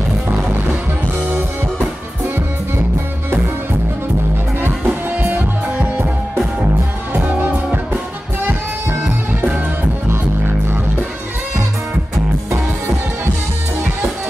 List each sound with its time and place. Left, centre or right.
4.6 s music: right
10.0 s music: right